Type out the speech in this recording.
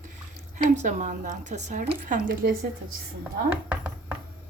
Hem zamandan tasarruf hem de lezzet açısından.